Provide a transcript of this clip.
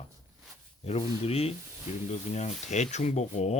여러분들이 이런 거 그냥 대충 보고.